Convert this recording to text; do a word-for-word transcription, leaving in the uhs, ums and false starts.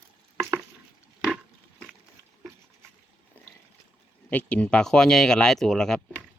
ได้กินปลาข้อใหญ่กับหลายตัวแล้วครับ